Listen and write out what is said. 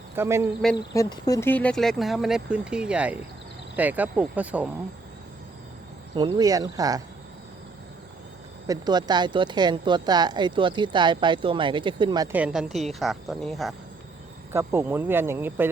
ก็เป็นพื้นที่เล็ก ๆ นะครับไม่ได้พื้นที่ใหญ่ แต่ก็ปลูกผสม หมุนเวียนค่ะ เป็นตัวตายตัวแทนตัวตายไอตัวที่ตายไปตัวใหม่ก็จะขึ้นมาแทนทันทีค่ะ ตัวนี้ค่ะ ก็ปลูกหมุนเวียนอย่างนี้ไป